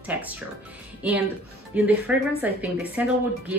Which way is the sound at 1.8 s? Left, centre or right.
Centre.